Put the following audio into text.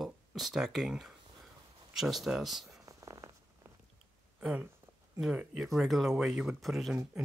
Stacking just as the regular way you would put it in.